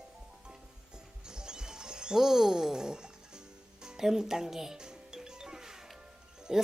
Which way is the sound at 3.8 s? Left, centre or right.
Centre.